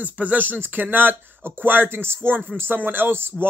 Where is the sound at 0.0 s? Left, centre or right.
Right.